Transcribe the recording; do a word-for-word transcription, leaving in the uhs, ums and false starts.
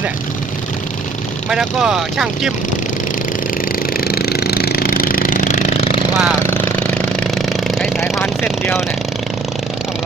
เนี่ย ไม่แล้วก็ช่างจิ้ม ว่า ใช้สายพานเส้นเดียวเนี่ย ต้อง